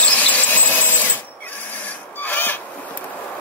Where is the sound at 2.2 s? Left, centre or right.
Left.